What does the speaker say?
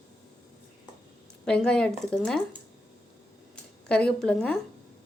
வெங்காயம் எடுத்துக்கோங்க, கறிவேப்பிலைங்க.